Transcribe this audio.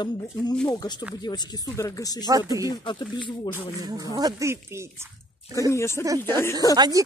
Много, чтобы девочки судорога еще от обезвоживания была. Воды пить. Конечно, пить. Они.